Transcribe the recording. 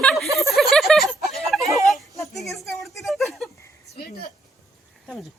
ಲತ್ತಿಗೆ.